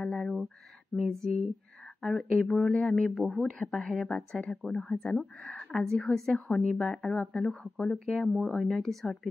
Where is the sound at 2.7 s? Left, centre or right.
Centre.